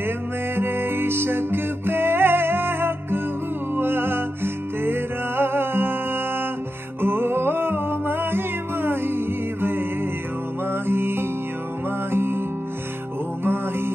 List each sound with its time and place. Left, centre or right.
0.6 s music: right
7.0 s music: right
13.4 s music: right